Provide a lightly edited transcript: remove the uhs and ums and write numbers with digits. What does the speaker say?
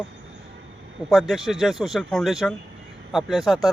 उपाध्यक्ष, जय social foundation, आपल्या सातारा.